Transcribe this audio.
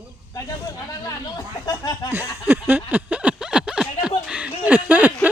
ก็จะเพิ่งเอานั่งร้านลง ก็จะเพิ่งเลื่อนนั่งร้าน